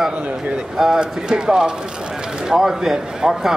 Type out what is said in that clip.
To kick off our event, our conference.